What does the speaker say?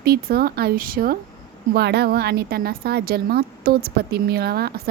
तिचं आयुष्य वाढावं आणि त्यांना 7 जन्मात तोच पती मिळावा असं.